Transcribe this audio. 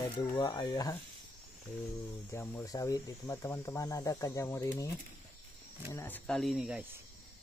Dua ya. Tuh, jamur sawit di tempat teman-teman adakah jamur ini? Enak sekali nih guys.